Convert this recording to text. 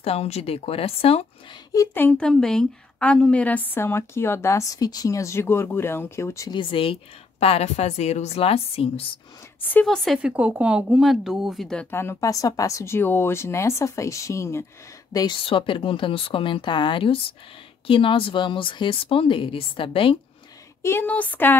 De decoração, e tem também a numeração aqui, ó, das fitinhas de gorgurão que eu utilizei para fazer os lacinhos. Se você ficou com alguma dúvida, tá, no passo a passo de hoje, nessa faixinha, deixe sua pergunta nos comentários que nós vamos responder, está bem? E nos